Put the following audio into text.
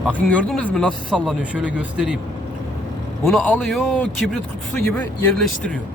Bakın gördünüz mü nasıl sallanıyor? Şöyle göstereyim. Bunu alıyor, kibrit kutusu gibi yerleştiriyor.